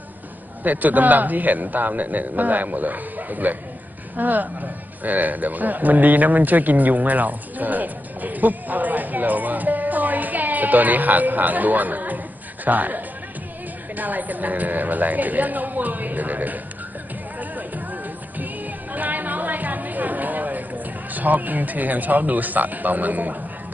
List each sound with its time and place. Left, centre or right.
0.7 s a man's voice: right
17.4 s music: right
18.9 s chatter: right